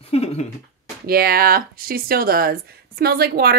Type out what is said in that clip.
Yeah, she still does. Smells like water.